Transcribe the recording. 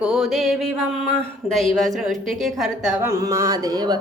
దేవివమ్మ దైవ సృష్టికి కర్తవమ్మ దేవ.